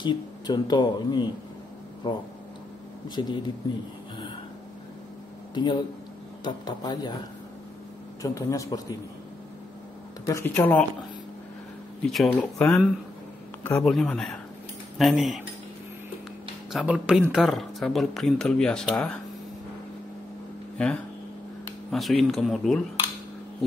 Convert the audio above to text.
Contoh ini rock bisa diedit nih. Nah, tinggal tap-tap aja. Contohnya seperti ini. Tapi harus dicolok. Dicolokkan kabelnya mana ya? Nah ini kabel printer biasa ya. Masukin ke modul.